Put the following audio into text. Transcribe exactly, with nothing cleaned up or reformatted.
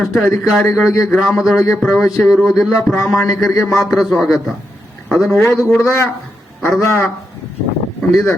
ಭ್ರಷ್ಟ ಅಧಿಕಾರಿಗಳಿಗೆ ಗ್ರಾಮದೊಳಗೆ ಪ್ರವೇಶವಿರುವುದಿಲ್ಲ, ಪ್ರಾಮಾಣಿಕರಿಗೆ ಮಾತ್ರ ಸ್ವಾಗತ. ಅದನ್ನು ಓದ್ಕೂಡ್ದ ಅರ್ಧ ಒಂದಿದ.